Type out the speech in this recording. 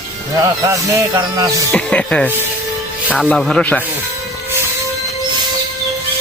কাজ নেই, কারণ না। আল্লাহ ভরসা।